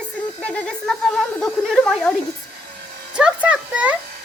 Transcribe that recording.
Kesinlikle gagasına falan da dokunuyorum. Ay arı git. Çok tatlı.